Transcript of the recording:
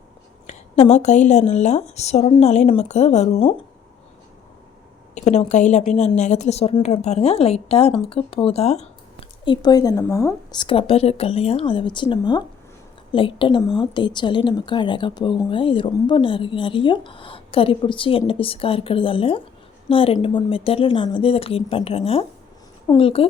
நம்ம கையில் நல்லா சுரண்டினாலே நமக்கு வரும். இப்போ நம்ம கையில் அப்படின்னு நான் நகத்தில் சுரண்டுறேன் பாருங்கள், லைட்டாக நமக்கு போகுதா. இப்போ இதை நம்ம ஸ்க்ரப்பர் இருக்கு இல்லையா, அதை வச்சு நம்ம லைட்டாக நம்ம தேய்ச்சாலே நமக்கு அழகாக போகுங்க. இது ரொம்ப நிறைய நிறைய கறி பிடிச்சி எண்ணெய் பிசுக்காக இருக்கிறதால நான் 2-3 மெத்தடில் நான் வந்து இதை க்ளீன் பண்ணுறேங்க. உங்களுக்கு.